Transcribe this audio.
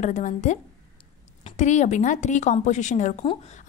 வந்து 3 அப்படின்னா 3 காம்போசிஷன் இருக்கும்.